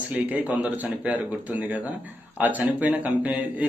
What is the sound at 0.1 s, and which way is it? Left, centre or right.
A man's voice, right.